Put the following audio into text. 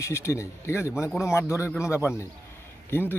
সৃষ্টি নেই, ঠিক আছে, মানে কোনো মারধরের কোনো ব্যাপার নেই। কিন্তু